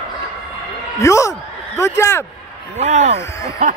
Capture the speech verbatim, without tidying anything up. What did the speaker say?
Yun! Good job! Wow!